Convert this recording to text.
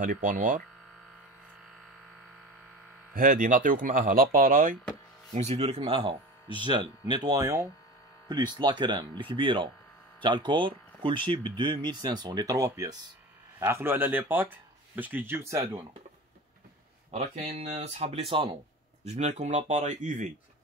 Les points noirs. هادي نعطيوك معاها l'appareil ونزيدو لك معاها gel nettoyant plus la crème الكبيرة تاع ال corps، كلشي ب 2500 les 3 pièces. عقلوا على les packs باش كي تجيو تساعدونا. راه كاين صحاب les salons، جبنا لكم l'appareil UV.